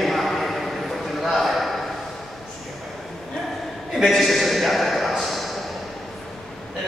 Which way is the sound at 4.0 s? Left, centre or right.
Centre.